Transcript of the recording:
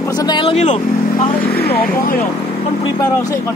Persneleng iki lho. Arek iki lho apa ya? Kon prepare sik kon.